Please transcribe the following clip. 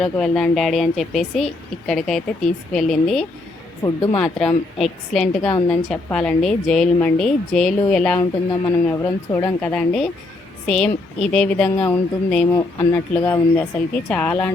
వెళ్దాం డాడీ అని చెప్పేసి ఇక్కడికైతే తీసుకువెళ్ళింది. ఫుడ్ మాత్రం ఎక్సలెంట్గా ఉందని చెప్పాలండి. జైలు మండి జైలు ఎలా ఉంటుందో మనం ఎవరం చూడం కదండి, సేమ్ ఇదే విధంగా ఉంటుందేమో అన్నట్లుగా ఉంది అసలుకి. చాలా.